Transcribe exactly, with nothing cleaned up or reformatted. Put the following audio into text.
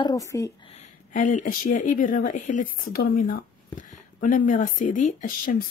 التعرف على الأشياء بالروائح التي تصدر منها. أنمي رصيدي. الشمس.